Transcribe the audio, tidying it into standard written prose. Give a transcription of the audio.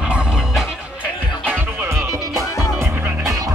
Cardboard pedaling around the world. You can ride the